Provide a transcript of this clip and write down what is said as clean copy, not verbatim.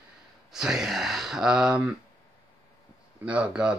So yeah, oh god.